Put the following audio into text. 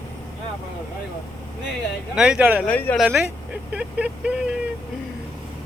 નહીં ચડે, નહીં ચડે, નહીં.